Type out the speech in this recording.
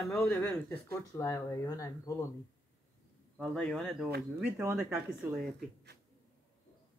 Me ovdje, verujte, skočila, evo i ona im polomi. Valjda i one dođu. Vidite onda kakvi su lepi.